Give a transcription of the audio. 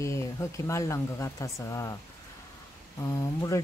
흙이 말란 것 같아서 물을.